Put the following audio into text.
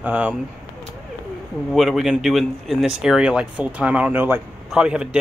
What are we going to do in this area, like full time? I don't know, like probably have a